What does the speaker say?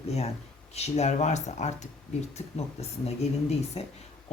Bekleyen kişiler varsa, artık bir tık noktasına gelindiyse.